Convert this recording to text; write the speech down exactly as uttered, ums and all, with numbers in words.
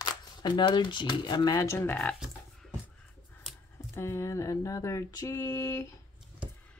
Another G, imagine that. And another G.